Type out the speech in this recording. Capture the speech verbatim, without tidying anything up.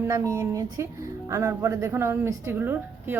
নামিয়ে নিয়েছি। আনার পরে দেখুন আমার মিষ্টিগুলোর কি।